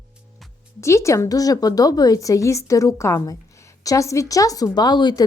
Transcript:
Дітям дуже подобається їсти руками. Час від часу балуйте.